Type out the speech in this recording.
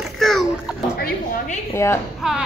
Are you vlogging? Yeah. Hi.